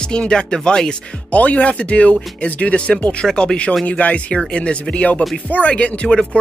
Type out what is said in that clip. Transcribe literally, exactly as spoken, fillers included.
Steam Deck device, all you have to do is do the simple trick I'll be showing you guys here in this video. But before I get into it, of course,